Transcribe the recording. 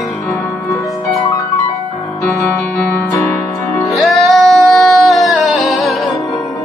Yeah.